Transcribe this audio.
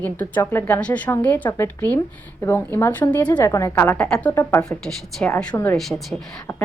কিন্তু চকলেট গানাশের সঙ্গে chocolate cream এবং ইমালশন দিয়েছে, যার কারণে কালারটা এতটা পারফেক্ট এসেছে আর সুন্দর এসেছে। আপনারা।